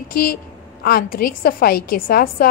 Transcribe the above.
की आंतरिक सफाई के साथ साथ।